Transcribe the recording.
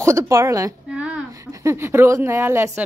खुद पढ़ रहे हैं। रोज नया लेसन।